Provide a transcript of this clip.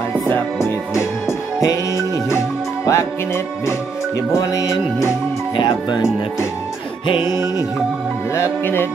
What's up with you? Hey, you, what can it be? You're bullying me, haven't a clue. Hey, you, looking at